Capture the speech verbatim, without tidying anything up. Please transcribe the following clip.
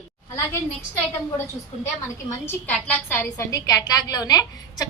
అలాగే next item కూడా చూసుకుంటే మనకి మంచి క్యాట్లాగ్ శారీస్ అండి. క్యాట్లాగ్ లోనే.